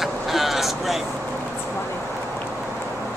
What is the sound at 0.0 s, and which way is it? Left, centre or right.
Vehicle, centre.